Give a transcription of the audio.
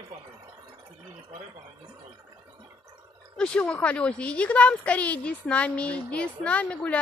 Ну что, мой холёсий, иди к нам скорее, иди с нами гулять.